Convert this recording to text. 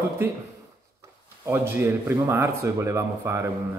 Tutti, oggi è il 1° marzo e volevamo fare un